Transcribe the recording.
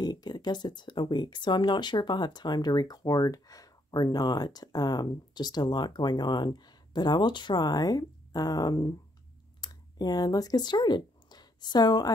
I guess it's a week. So I'm not sure if I'll have time to record or not. Just a lot going on, but I will try. And let's get started. So